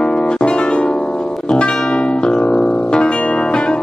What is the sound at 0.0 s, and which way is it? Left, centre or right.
Music, centre.